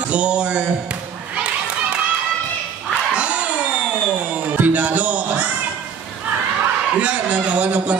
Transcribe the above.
Score. Oh! Pinalos. Yan, nagawa ng paraan.